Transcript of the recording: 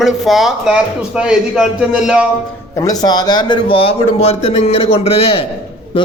നമ്മൾ ഫാ നേരത്തെ ഉസ്താദ് എഴുതി കാണിച്ചെന്നല്ലോ. നമ്മൾ സാധാരണ ഒരു വാവ് ഇടും പോലെ തന്നെ ഇങ്ങനെ കൊണ്ടുവരല്ലേ.